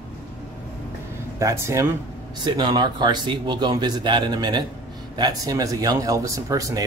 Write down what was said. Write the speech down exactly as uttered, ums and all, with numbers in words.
That's him sitting on our car seat. We'll go and visit that in a minute. That's him as a young Elvis impersonator.